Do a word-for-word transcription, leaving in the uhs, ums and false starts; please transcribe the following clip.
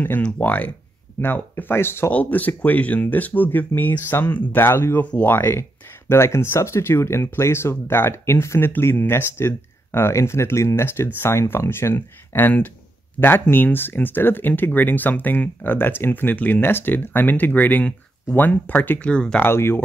In y. Now, if I solve this equation, this will give me some value of y that I can substitute in place of that infinitely nested, uh, infinitely nested sine function. And that means instead of integrating something uh, that's infinitely nested, I'm integrating one particular value.